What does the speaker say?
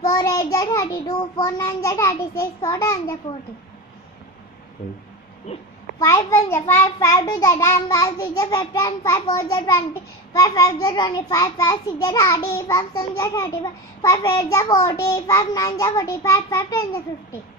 4 8 za 32, 4 9 za 36, 4 10 za 40. 5 1 za 5, 5 2 za 10, 5 6 za 15, 5 4 za 20, 5 5 za 25, 5 6 za 30, 5 7 za 35, 5 8 za 40, 5 9 za 45, 5 10 za 50.